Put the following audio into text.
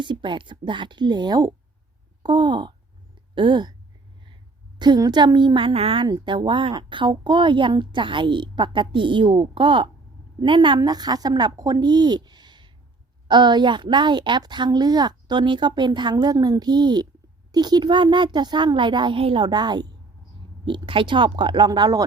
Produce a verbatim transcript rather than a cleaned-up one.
สิบแปด สัปดาห์ที่แล้ว ก็ เออ ถึงจะมีมานาน แต่ว่าเขาก็ยังจ่ายปกติอยู่ก็แนะนำนะคะสำหรับคนที่ เอออยากได้แอปทางเลือก ตัวนี้ก็เป็นทางเลือกหนึ่งที่ที่คิดว่าน่าจะสร้างรายได้ให้เราได้ นี่ใครชอบก็ลองดาวน์โหลด